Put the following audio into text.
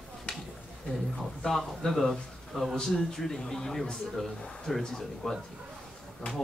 好，大家好，我是 G0V News 的特约记者林冠廷，然后。